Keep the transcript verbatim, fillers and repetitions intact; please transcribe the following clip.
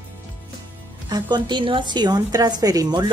A continuación transferimos